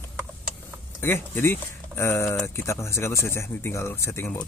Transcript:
Oke, jadi kita akan saksikan terus ya. Ini tinggal settingan baut.